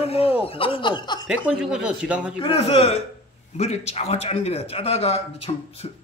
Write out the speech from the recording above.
뭐 그거는 뭐 100번 죽어서 지당하지. 그래서 머리를 짜고 짜는 게 짜다가 참.